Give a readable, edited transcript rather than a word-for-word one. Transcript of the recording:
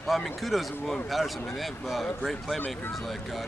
Well, I mean, kudos to William Patterson. I mean, they have great playmakers like